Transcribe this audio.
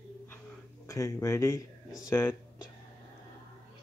Okay, ready, set.